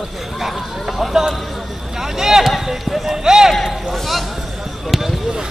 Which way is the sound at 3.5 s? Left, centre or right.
Centre.